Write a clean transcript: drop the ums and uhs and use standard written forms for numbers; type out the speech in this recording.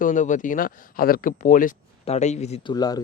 வந்து பார்த்திங்கன்னா அதற்கு போலீஸ் தடை விதித்துள்ளார்கள்.